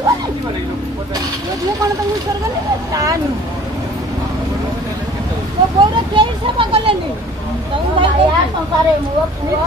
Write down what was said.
ମୋ ଝିଅ କଣ ତମକୁ ଉତ୍ସର୍ଗ ନେବେ? ତା ନୁହଁ। ମୋ ବୋଉର କେହି ସେବା କଲେନି। ସଂସାରେ ମୋ ପୁଅ।